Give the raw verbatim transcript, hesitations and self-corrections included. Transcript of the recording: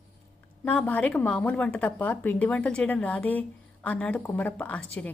నా భార్యకు మామూలు వంట తప్ప పిండి వంటలు చేయడం రాదే అన్నాడు కుమరప్ప ఆశ్చర్యం.